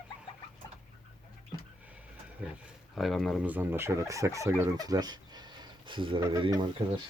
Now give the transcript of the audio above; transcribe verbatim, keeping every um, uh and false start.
Evet, hayvanlarımızdan da şöyle kısa kısa görüntüler sizlere vereyim arkadaşlar.